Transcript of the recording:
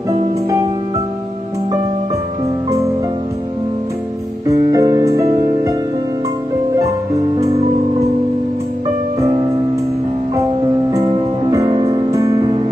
(no speech)